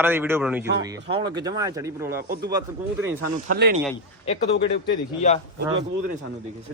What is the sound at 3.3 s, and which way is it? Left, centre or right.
Speech, right.